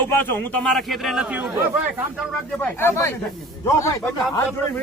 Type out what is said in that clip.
ઉભા છો, હું તમારા ખેતરે નથી ઉભો. ભાઈ, કામ ચાલુ રાખજે ભાઈ. જો ભાઈ, તમને હાથ જોડી.